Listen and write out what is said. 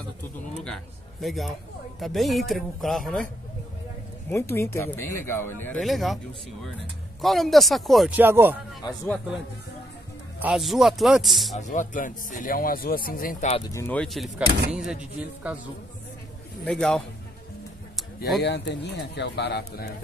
Tudo no lugar. Legal. Tá bem íntegro o carro, né? Muito íntegro. Tá bem legal. Ele era bem legal. De um senhor, né? Qual é o nome dessa cor, Thiago? Azul Atlantis. Azul Atlantis? Azul Atlantis. Ele é um azul acinzentado. De noite ele fica cinza, de dia ele fica azul. Legal. E aí a anteninha, que é o barato, né?